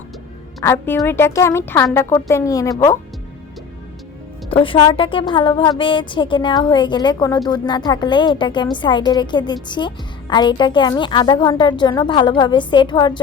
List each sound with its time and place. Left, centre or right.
0.6 s a woman's voice: centre
4.4 s a woman's voice: left